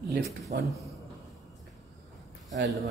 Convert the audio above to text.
Lift 1 L1.